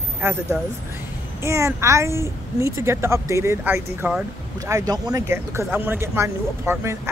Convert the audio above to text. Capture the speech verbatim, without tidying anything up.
As it does. And I need to get the updated I D card, which I don't wanna get because I wanna get my new apartment.